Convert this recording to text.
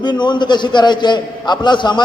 नोंद कशी करायची आहे, आपला समाज.